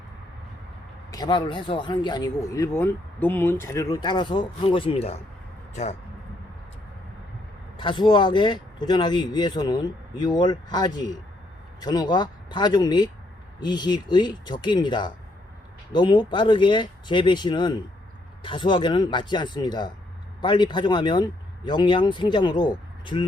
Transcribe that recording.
개발을 해서 하는 게 아니고 일본 논문 자료를 따라서 한 것입니다. 자, 다수확에 도전하기 위해서는 6월 하지 전후가 파종 및 이식의 적기입니다. 너무 빠르게 재배 시는 다수확에는 맞지 않습니다. 빨리 파종하면 영양 생장으로.